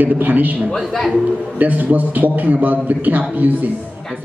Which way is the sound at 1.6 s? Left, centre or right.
Right.